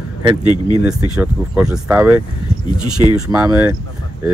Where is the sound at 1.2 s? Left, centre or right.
Centre.